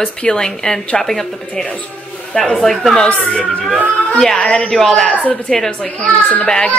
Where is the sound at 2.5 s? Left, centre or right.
Centre.